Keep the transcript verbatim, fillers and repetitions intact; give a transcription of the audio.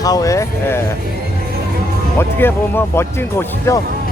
타워에 예. 어떻게 보면 멋진 곳이죠.